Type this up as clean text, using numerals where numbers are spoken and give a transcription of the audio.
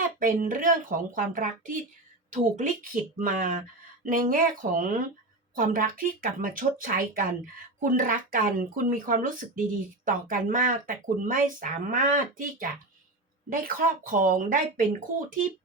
เป็นเรื่องของความรักที่ถูกลิขิตมาในแง่ของความรักที่กลับมาชดใช้กัน คุณรักกัน คุณมีความรู้สึกดีๆ ต่อกันมาก แต่คุณไม่สามารถที่จะ ได้ครอบครองได้เป็นคู่ที่